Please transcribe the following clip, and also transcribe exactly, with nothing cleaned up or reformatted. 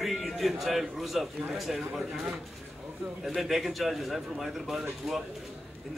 Indian child grows up being excited about cricket. And then Deccan Chargers. I'm from Hyderabad. I grew up in